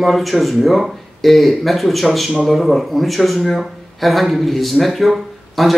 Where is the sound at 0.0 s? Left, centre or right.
Centre.